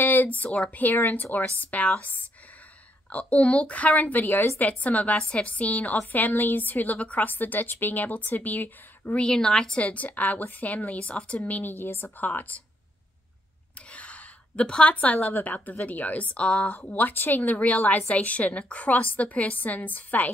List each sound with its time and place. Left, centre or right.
0.0 s a woman's voice: left
3.1 s a woman's voice: left
9.2 s a woman's voice: centre
11.3 s a woman's voice: left
13.9 s a sound: left
15.4 s a woman's voice: left
16.3 s a woman's voice: centre
16.8 s a woman's voice: left